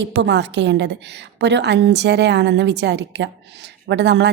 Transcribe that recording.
Mark ചെയ്യേണ്ടത്. അപ്പോൾ ഒരു 5.5 ആണെന്ന് വിചാരിക്കുക. ഇവിടെ നമ്മൾ